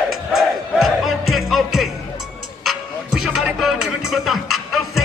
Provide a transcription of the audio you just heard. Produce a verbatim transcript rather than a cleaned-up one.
Ok, ok. Me chamaram então eu tive que brotar. Eu sei.